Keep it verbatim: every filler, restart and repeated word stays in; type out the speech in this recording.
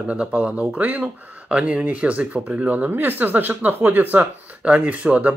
Напала на Украину, они, у них язык в определенном месте, значит, находится, они все одобряют.